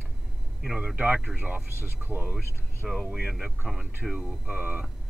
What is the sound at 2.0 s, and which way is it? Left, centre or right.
Speech, right.